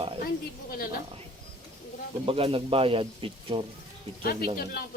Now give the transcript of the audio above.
Ay, hindi po kilala. Kumbaga nagbayad, picture. Picture lang. Picture lang.